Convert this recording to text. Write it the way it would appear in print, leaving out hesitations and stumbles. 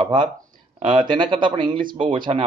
આભાર. તેના કરતાં પણ ઇંગ્લિશ બહુ ઓછાને.